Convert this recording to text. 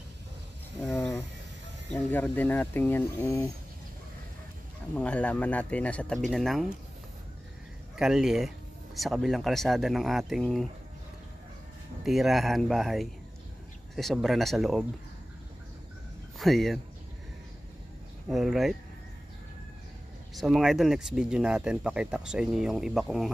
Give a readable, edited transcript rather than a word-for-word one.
Yung garden natin yan eh, ang mga halaman natin nasa tabi na ng kalye, sa kabilang kalsada ng ating tirahan bahay. Kasi sobra na sa loob. Ayan. Alright. So mga idol, next video natin, pakita ko sa inyo yung iba kong